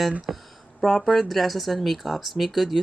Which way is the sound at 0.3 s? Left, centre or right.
Centre.